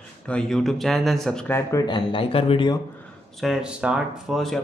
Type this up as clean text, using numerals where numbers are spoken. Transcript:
to our YouTube channel, then subscribe to it and like our video. So let's start. First you have